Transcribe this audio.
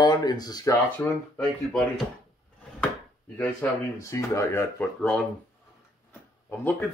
In Saskatchewan. Thank you, buddy. You guys haven't even seen that yet, but Ron, I'm looking